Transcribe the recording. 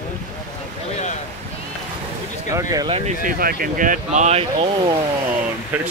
Okay, let me see if I can get my own picture.